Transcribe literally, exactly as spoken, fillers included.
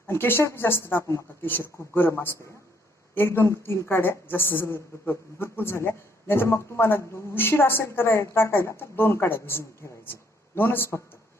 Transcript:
आणि केशर बी जास्त टाकू नका, केशर खूप गरम असते. एक दोन तीन काड्या जास्त भरपूर झाल्या, नाहीतर मग तुम्हाला उशीर असेल कराय टाकायला तर दोन काड्या भिजवून ठेवायच्या, दोनच फक्त.